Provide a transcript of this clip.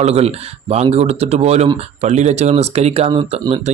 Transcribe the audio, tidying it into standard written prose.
ആളുകൾ ബാങ്ക് കൊടുത്തിട്ട് പോലും പള്ളിയിൽ വെച്ച് നിസ്കരിക്കാൻ.